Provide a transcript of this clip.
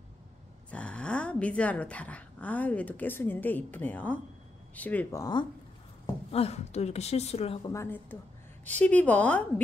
자, 미즈하로 타라. 아, 얘도 깨순인데 이쁘네요. 11번. 아휴, 또 이렇게 실수를 하고 마네 또. 12번.